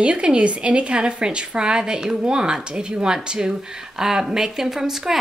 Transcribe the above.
You can use any kind of French fry that you want if you want to make them from scratch.